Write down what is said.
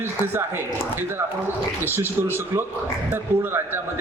आहे हे जर आपण यशस्वी करू शकलो तर पूर्ण राज्यामध्ये.